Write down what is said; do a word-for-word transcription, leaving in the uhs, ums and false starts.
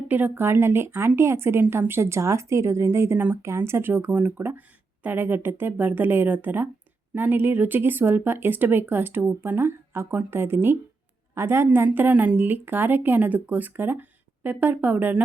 ಇರೋ ಕಾಳಿನಲ್ಲಿ ಆ್ಯಂಟಿ ಆಕ್ಸಿಡೆಂಟ್ ಅಂಶ ಜಾಸ್ತಿ ಇರೋದ್ರಿಂದ ಇದು ನಮ್ಮ ಕ್ಯಾನ್ಸರ್ ರೋಗವನ್ನು ಕೂಡ ತಡೆಗಟ್ಟುತ್ತೆ, ಬರ್ದಲೇ ಇರೋ ಥರ. ನಾನಿಲ್ಲಿ ರುಚಿಗೆ ಸ್ವಲ್ಪ ಎಷ್ಟು ಬೇಕೋ ಅಷ್ಟು ಉಪ್ಪನ್ನು ಹಾಕ್ಕೊಳ್ತಾ ಇದ್ದೀನಿ. ಅದಾದ ನಂತರ ನಾನಿಲ್ಲಿ ಖಾರಕ್ಕೆ ಅನ್ನೋದಕ್ಕೋಸ್ಕರ ಪೆಪ್ಪರ್ ಪೌಡರ್ನ.